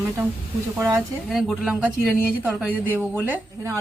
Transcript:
Tomato কুচো করা আছে। এখানে গোটা লঙ্কা চিড়ে নিয়েছি, তরকারিতে দেবো বলে। এখানে।